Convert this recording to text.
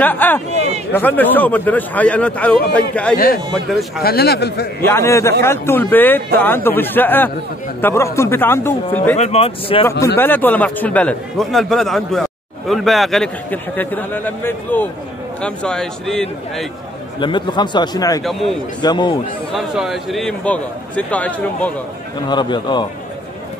الشقة؟ دخلنا الشقة وما اداناش حاجة، قالنا تعالوا بنك إيه وما اداناش حاجة. خلينا في يعني دخلتوا البيت عنده في الشقة؟ طب رحتوا البيت عنده في البيت؟ رحتوا البلد ولا ما رحتوش البلد؟ رحنا البلد عنده يعني. قول بقى يا غالي، احكي الحكاية كده. أنا لميت له 25 عجل. لميت له 25 عجل جاموس. جاموس. و25 بقر، 26 بقر. يا نهار أبيض.